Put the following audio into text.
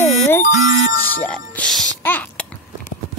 Check.